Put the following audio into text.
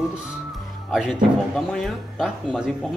A gente volta amanhã, tá? Com mais informações.